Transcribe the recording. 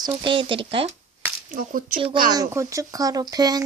소개해드릴까요? 이거 고춧가루. 이거는 고춧가루 표현.